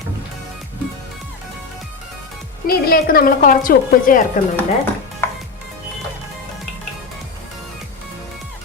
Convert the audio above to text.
ഇനി ഇതിലേക്ക് നമ്മൾ കുറച്ച് ഉപ്പ് ചേർക്കുന്നുണ്ട്.